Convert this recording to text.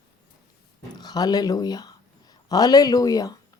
ஹல்லேலூயா, ஹல்லேலூயா.